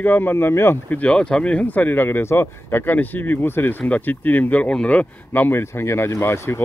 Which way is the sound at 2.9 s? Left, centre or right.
Left.